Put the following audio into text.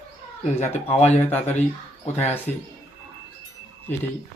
যাতে পাওয়া যায় তাড়াতাড়ি, কোথায় আছে, এটাই।